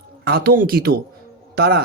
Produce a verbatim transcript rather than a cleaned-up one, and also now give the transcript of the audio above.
আতঙ্কিত তারা।